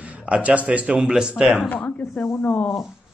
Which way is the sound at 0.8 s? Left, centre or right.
Centre.